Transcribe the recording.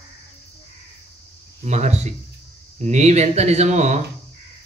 మహర్షి: నీవెంత నిజమో.